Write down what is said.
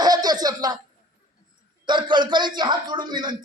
ह्या देशातला. तर कळकळीची हात जोडून विनंती.